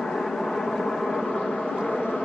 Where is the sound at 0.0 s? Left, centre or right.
Centre.